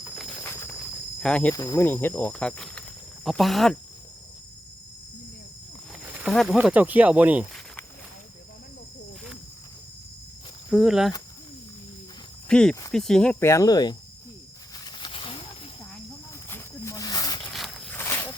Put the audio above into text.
หาเห็ดมื้อนี้เห็ดออกคักเอาปาด ปาดห้อยกับเจ้าเขี้ยวบ่นี่ พืชละ พี่สีแห้งแปนเลย พี่สารเขามาเก็บจนบ่เหลือ